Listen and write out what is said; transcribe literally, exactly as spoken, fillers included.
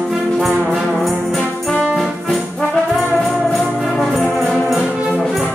(no speech)